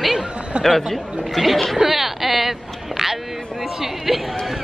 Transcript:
Jeg vet ikke. Sikkert. Ja, 7.